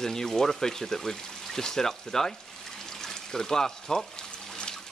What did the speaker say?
A new water feature that we've just set up today. Got a glass top.